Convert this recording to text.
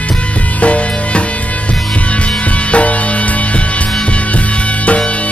(no speech)